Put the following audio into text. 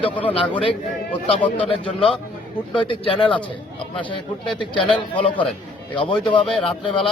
কোনো নাগরিক প্রত্যাবর্তনের জন্য কূটনৈতিক চ্যানেল আছে, আপনার সেই কূটনৈতিক চ্যানেল ফলো করেন। এই অবৈধভাবে রাত্রেবেলা।